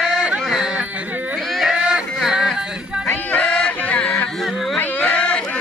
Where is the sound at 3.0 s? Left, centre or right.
Left.